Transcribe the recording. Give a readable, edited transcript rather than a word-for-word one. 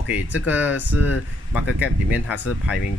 OK，这个是 market cap 里面它是排名。